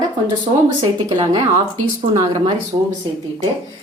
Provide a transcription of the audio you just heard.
கொஞ்சம் சோம்பு சேர்த்திக்கலாங்க. 1/2 டீஸ்பூன் ஆகிற மாதிரி சோம்பு சேர்த்திட்டு.